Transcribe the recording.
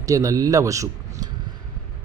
നല്ല പശു.